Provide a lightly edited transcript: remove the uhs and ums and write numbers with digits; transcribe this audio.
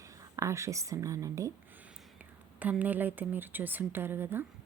ఆశిస్తున్నానండి. Thumbnail అయితే మీరు చూసుంటారు కదా.